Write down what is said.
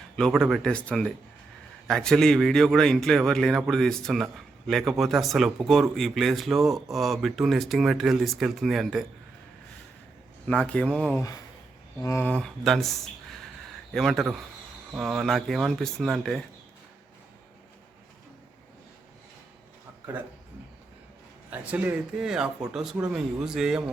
లోపల పెట్టేస్తుంది. యాక్చువల్లీ ఈ వీడియో కూడా ఇంట్లో ఎవరు లేనప్పుడు తీస్తున్నా, లేకపోతే అస్సలు ఒప్పుకోరు ఈ ప్లేస్లో bit nesting material తీసుకెళ్తుంది అంటే. నాకేమో దాని ఏమంటారు, నాకేమనిపిస్తుంది అంటే అక్కడ యాక్చువల్లీ అయితే ఆ ఫొటోస్ కూడా మేము యూజ్ చేయము.